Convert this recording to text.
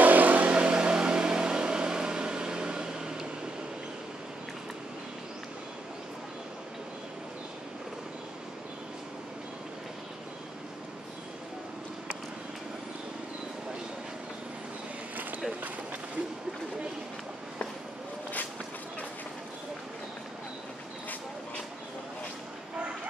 (no speech)